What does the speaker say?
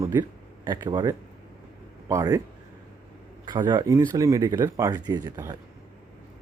নদীর একেবারে পাড়ে খাজা ইউনুস আলী মেডিকেলের পাশ দিয়ে যেতে হয়।